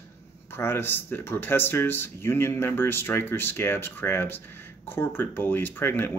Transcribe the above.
Protesters, union members, strikers, scabs, crabs, corporate bullies, pregnant